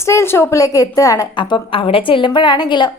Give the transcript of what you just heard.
Style ഷോപ്പിലേക്ക് എത്തുകയാണ്. അപ്പം അവിടെ ചെല്ലുമ്പോഴാണെങ്കിലോ